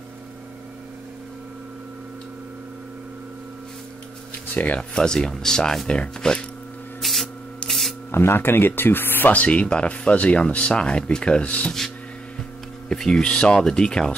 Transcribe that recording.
See, I got a fuzzy on the side there, but I'm not going to get too fussy about a fuzzy on the side because if you saw the decal